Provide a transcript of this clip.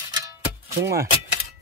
정말.